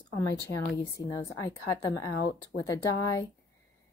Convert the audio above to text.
On my channel, you've seen those. I cut them out with a die.